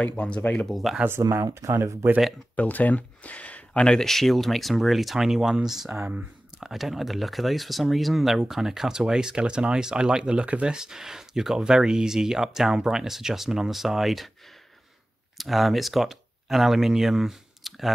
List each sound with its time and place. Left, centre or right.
0.0 s speech: left
0.7 s speech: centre
1.0 s speech: right
2.5 s speech: left
3.8 s speech: centre
15.3 s speech: centre